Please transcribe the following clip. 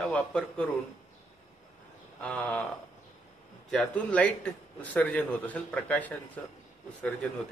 वापर करून ज्यातून लाईट उत्सर्जन होत असेल, प्रकाशांचं उत्सर्जन होत.